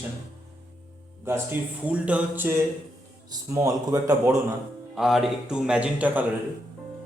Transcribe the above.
গাছটির ফুলটা হচ্ছে স্মল, খুব একটা বড় না, আর একটু ম্যাজেন্টা কালারের।